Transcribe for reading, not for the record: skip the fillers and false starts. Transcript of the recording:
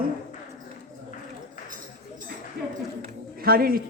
Sari.